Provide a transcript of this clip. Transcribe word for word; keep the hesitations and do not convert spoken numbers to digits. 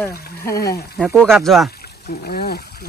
Nhà cô gặt rồi à? Ừ.